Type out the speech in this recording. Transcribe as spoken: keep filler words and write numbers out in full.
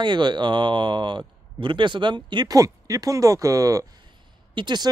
그, 어, 무릎에 쓰던 일품, 일품도 그 입지성.